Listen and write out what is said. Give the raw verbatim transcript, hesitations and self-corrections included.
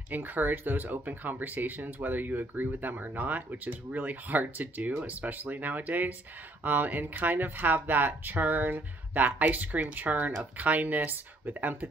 Encourage those open conversations, whether you agree with them or not, which is really hard to do, especially nowadays, um, and kind of have that churn, that ice cream churn of kindness with empathy.